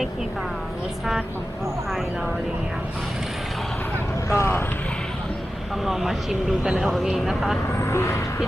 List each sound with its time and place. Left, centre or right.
4.3 s speech: left
5.8 s speech: centre
7.8 s speech: left